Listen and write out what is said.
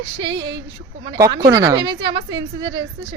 সেই এই মানে আমি যেটা কখনো না। ভেবেছি আমার সেন্সে যেটা এসেছে।